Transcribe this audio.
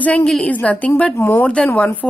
Angle is nothing but more than 1/4.